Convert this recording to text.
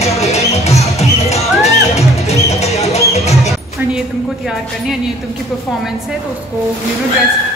अनियतम को तैयार करने, अनियतम की परफॉर्मेंस है तो उसको ड्रेस।